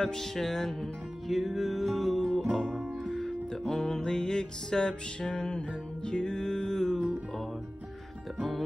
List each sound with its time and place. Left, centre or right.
0.0 s music: centre
2.7 s music: centre
3.2 s music: centre